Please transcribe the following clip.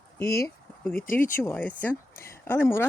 І в повітрі відчувається. Але мурашки.